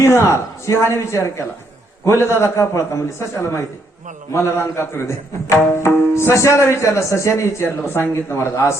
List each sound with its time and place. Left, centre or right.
0.0 s a man's voice: left